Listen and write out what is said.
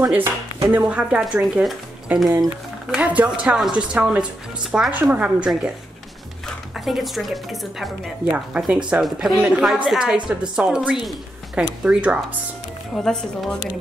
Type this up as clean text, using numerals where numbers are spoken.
One is, and then we'll have Dad drink it, and then don't tell him, just tell him it's splash him or have him drink it. I think it's drink it because of the peppermint. Yeah, I think so. The peppermint hides the taste of the salt. 3. Okay, 3 drops. Well, this is all going to